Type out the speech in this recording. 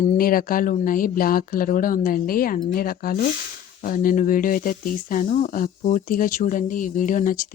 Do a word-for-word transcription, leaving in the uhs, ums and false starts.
అన్ని రకాలు ఉన్నాయి. బ్లాక్ కలర్ కూడా ఉందండి. అన్ని రకాలు నేను వీడియో అయితే తీసాను. పూర్తిగా చూడండి. ఈ వీడియో నచ్చితే.